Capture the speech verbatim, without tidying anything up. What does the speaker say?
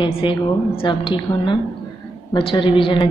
कैसे हो? सब ठीक हो ना बच्चों? रिवीजन।